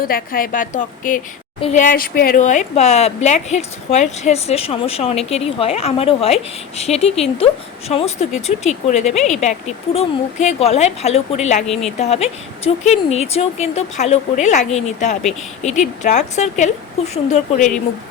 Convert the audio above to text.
দেখায় বা ত্বকে র্যাশ বেরোয় বা black heads, white হেডসের সমস্যা অনেকেরই হয়, আমারও হয়, সেটি কিন্তু সমস্ত কিছু ঠিক করে দেবে এই প্যাকটি। পুরো মুখে গলায় ভালো করে লাগিয়ে নিতে হবে, চোখের নিচেও কিন্তু ভালো করে লাগিয়ে নিতে হবে। এটি ডার্ক সার্কেল খুব সুন্দর করে রিমুভ।